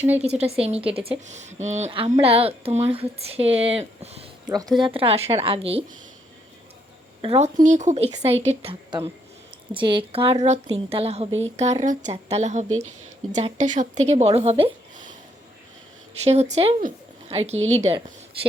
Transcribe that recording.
কিছুটা সেমই কেটেছে। আমরা তোমার হচ্ছে রথযাত্রা আসার আগেই রথ নিয়ে খুব এক্সাইটেড থাকতাম যে কার রথ তিনতলা হবে, কার রথ চারতলা হবে, যারটা সব থেকে বড় হবে সে হচ্ছে আর কি লিডার। সে।